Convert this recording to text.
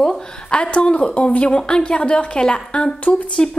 Attendre environ un quart d'heure qu'elle a un tout petit peu